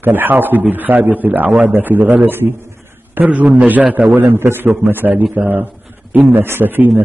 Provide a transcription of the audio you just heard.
كالحاطب الخابط الأعواد في الغلس، ترجو النجاة ولم تسلك مسالكها، إن السفينة.